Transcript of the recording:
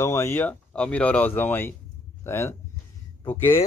Aí, ó. Ó o mirorozão aí. Tá vendo? Porque